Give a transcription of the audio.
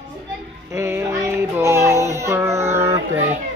Abel's birthday.